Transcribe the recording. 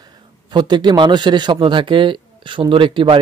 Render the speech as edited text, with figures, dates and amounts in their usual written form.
প্রত্যেকটি মানুষেরই স্বপ্ন থাকে সুন্দর একটি বাড়ি।